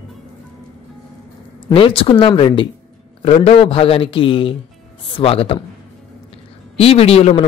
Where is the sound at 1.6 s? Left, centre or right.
Left.